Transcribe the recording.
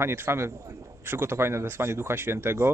Kochani, trwamy w przygotowaniu na zesłanie Ducha Świętego.